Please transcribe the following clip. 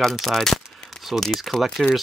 Got inside. So these collectors.